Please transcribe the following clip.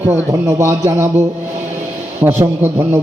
ধন্যবাদ জানাবো, অসংখ্য ধন্যবাদ।